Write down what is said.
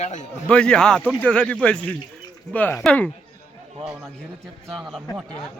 भजी, हा, तुमच्यासाठी भजी. बर. पाहुणा घेर चांगला मोठे आहेत.